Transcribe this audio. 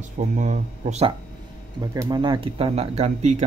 Transformer rosak. Bagaimana kita nak gantikan?